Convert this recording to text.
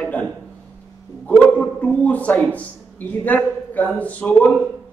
Done. Go to two sites, either console.